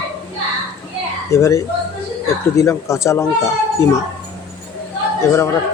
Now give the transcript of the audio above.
এবারে একটু দিলাম কাঁচা লঙ্কা কিমা। এবার আমরা।